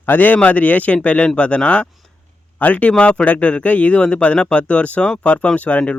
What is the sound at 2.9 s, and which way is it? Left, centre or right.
Speech, left.